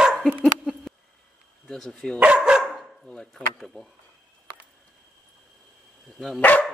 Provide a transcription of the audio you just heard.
It doesn't feel all that comfortable. There's not much.